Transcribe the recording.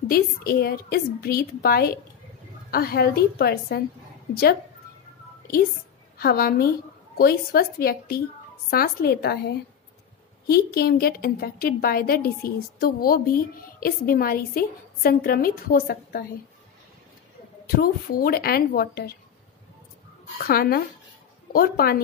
This air is breathed by a healthy person. जब इस हवा में कोई स्वस्थ व्यक्ति सांस लेता है, he can get infected by the disease, तो वो भी इस बीमारी से संक्रमित हो सकता है। Through food and water, खाना और पानी।